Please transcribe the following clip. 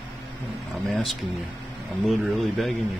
I'm asking you. I'm literally begging you.